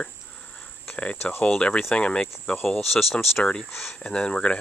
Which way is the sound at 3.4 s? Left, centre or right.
Left.